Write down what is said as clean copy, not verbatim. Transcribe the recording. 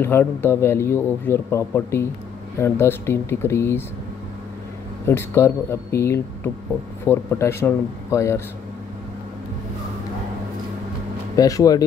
Hurt the value of your property and thus decrease its curb appeal for potential buyers. Pasho ID.